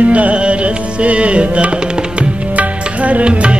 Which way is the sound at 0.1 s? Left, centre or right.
Right.